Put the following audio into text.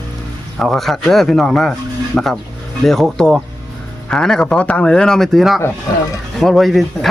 เอาคักๆเด้อพี่น้องนะนะครับเลขหกตัว หาในกระเป๋าตังค์เลยเด้อเนาะไม่ตื้อเนาะ มารวยไป